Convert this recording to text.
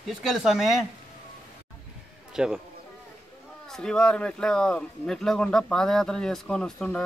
తీసుకెళ్ళి స్వామి. చెప్పు. శ్రీవారి మెట్ల గుండా పాదయాత్ర చేసుకొని వస్తుండగా.